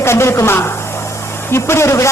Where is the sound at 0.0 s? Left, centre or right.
Left.